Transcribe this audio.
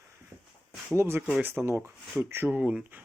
Лобзиковий станок, тут чугун.